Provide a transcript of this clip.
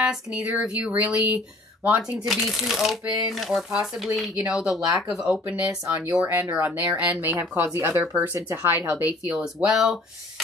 Neither of you really wanting to be too open, or possibly, you know, the lack of openness on your end or on their end may have caused the other person to hide how they feel as well.